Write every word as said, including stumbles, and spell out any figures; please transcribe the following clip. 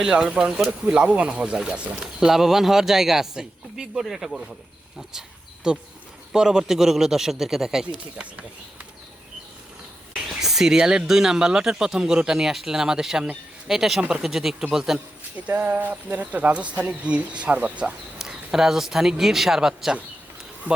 লালন পালন করে খুবই লাভবান হওয়ার জায়গা আছে। লাভবান হওয়ার জায়গা আছে। খুব বিগ বডির একটা গরু হবে। আচ্ছা, তো পরবর্তী গরুগুলো দর্শকদেরকে দেখাই। জি ঠিক আছে, দেখেন। সিরিয়ালের দুই নাম্বার লটের প্রথম গরুটা নিয়ে আসলেন আমাদের সামনে, এটা সম্পর্কে যদি একটু বলতেন। এটা আপনার একটা রাজস্থানী গির ষাঁড় বাচ্চা। রাজস্থানী গির ষাঁড় বাচ্চা।